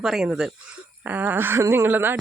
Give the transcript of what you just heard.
പറയുന്നത്. നിങ്ങളുടെ നാട്ടിൽ.